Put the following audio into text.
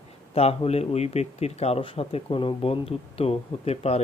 তাহলে ওই ব্যক্তির কারো সাথে কোনো বন্ধুত্ব হতে পারে।